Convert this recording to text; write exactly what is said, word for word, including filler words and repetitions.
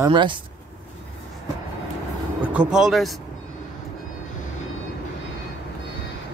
Armrest with cup holders.